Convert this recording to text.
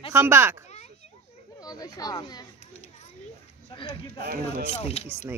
Come back. Little stinky snake.